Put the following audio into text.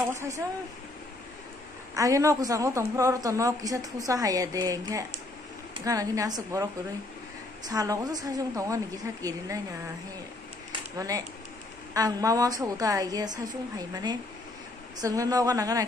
Nogo saichung. Age nok kwchango tongphuru oro to nok kisa thusa haiya de, hinkhe gana gini aswk borok kwrwi. Salogo se saichung tongmani kisa kirinai na he. Mane ang ma uansugo ta age saichung hai mane chwngle nok gana gana.